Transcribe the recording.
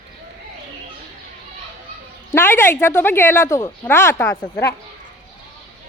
नाही द्यायचा तो, पण गेला तो. राहा आता असंच राहा.